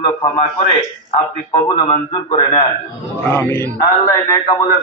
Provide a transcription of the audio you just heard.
ক্ষমা করে আপনি কবুল ও মঞ্জুর করে নেন। আমিন। আল্লাহ, নেক আমলের।